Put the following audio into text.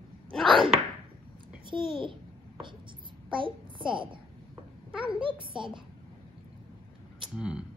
She bites it. Not licks it.